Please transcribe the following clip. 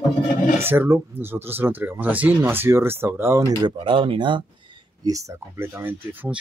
hacerlo. Nosotros se lo entregamos así, no ha sido restaurado ni reparado ni nada y está completamente funcional.